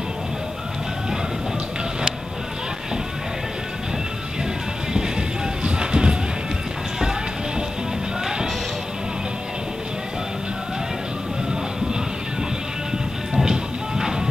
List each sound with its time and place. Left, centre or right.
4.9 s music: centre
13.5 s music: centre